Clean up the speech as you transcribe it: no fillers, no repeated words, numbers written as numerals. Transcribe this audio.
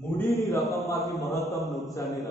મૂડીની રકમમાંથી મહત્તમ નુકસાનની.